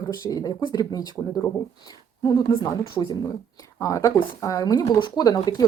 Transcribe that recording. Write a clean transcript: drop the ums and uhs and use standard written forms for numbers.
Грошей, на якусь дрібничку недорогу. Ну, не знаю, ну що зі мною. Так ось, мені було шкода на такі.